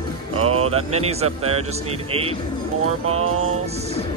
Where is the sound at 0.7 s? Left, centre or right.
Centre.